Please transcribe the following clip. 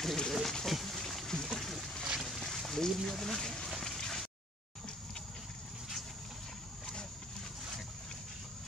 លឿនយកទៅណា។